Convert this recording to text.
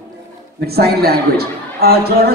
Nag-sign language. Joross.